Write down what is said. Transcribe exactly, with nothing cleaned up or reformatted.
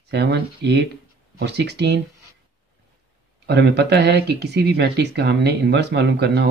Seven, eight और sixteen. और हमें पता है कि किसी भी मैट्रिक्स का हमने इन्वर्स मालूम करना हो।